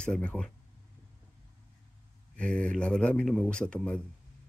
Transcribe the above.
Estar mejor. La verdad a mí no me gusta tomar.